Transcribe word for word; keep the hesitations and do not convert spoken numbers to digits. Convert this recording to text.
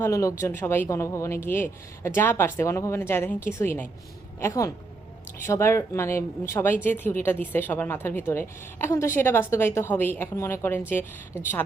ভালো লোকজন সবাই গণভবনে গিয়ে যা পারছে, গণভবনে যায় দেখেন কিছুই নাই। এখন সবার মানে সবাই যে থিওরিটা দিছে সবার মাথার ভিতরে, এখন তো সেটা বাস্তবায়িত হবেই। এখন মনে করেন যে।